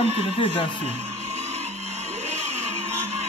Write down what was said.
Qui est en train de danser.